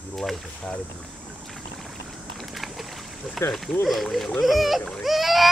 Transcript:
Utilize the cottages. That's kind of cool though when you live on Rocket Lake.